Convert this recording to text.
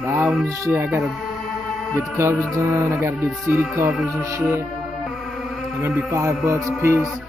The albums and shit. I gotta get the covers done. I gotta do the CD covers and shit. They're gonna be $5 a piece.